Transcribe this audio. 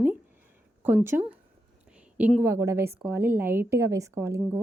కొంచెం ఇంగువ కూడా వేసుకోవాలి, లైట్గా వేసుకోవాలి ఇంగువ.